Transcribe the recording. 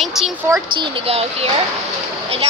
1914 to go here. And